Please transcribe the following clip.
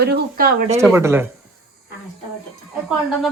ഒരു ഹുക്ക് അവിടെ. ഇഷ്ടപ്പെട്ടില്ലേ? കൊണ്ടുവന്ന.